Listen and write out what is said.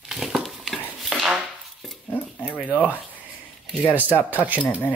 Oh, there we go. You got to stop touching it and then